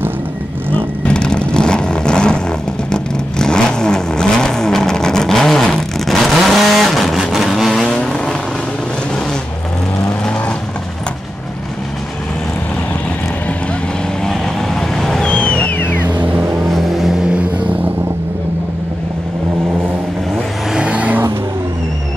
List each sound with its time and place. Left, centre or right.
0.7 s vehicle: centre
7.8 s vehicle: centre
14.2 s vehicle: centre
15.2 s a sound: centre
17.4 s vehicle: right
20.7 s vehicle: centre